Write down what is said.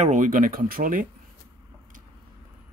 We're gonna control it.